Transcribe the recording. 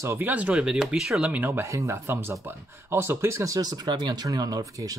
So if you guys enjoyed the video, be sure to let me know by hitting that thumbs up button. Also, please consider subscribing and turning on notifications.